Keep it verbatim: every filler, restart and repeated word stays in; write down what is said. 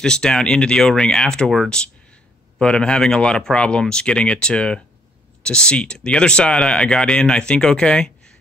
This down into the O-ring afterwards, but I'm having a lot of problems getting it to, to seat. The other side I got in, I think, okay.